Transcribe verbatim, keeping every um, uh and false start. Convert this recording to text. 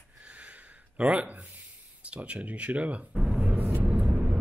All right, start changing shit over.